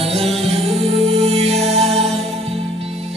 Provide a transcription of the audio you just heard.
Hallelujah.